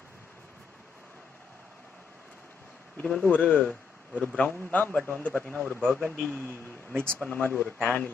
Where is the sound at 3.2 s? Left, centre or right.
Left.